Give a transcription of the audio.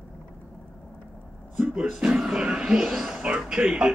Super Street Fighter 4 Arcade.